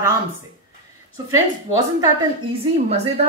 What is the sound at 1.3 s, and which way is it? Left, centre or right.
Speech, centre.